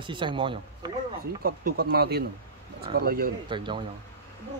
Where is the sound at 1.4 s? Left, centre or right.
Right.